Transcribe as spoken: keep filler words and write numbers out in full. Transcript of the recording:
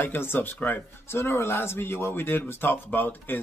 Like and subscribe. So in our last video, what we did was talk about is